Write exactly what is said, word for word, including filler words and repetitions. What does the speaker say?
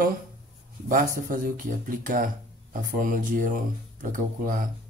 Então, basta fazer o que? Aplicar a fórmula de Heron para calcular.